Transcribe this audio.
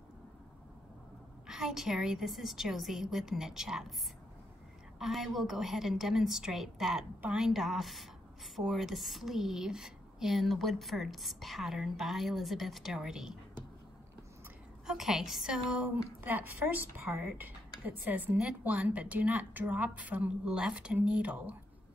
Hi Terry, this is Josie with Knit Chats. I will go ahead and demonstrate that bind off for the sleeve in the Woodfords pattern by Elizabeth Doherty. Okay, so that first part that says knit one but do not drop from left needle.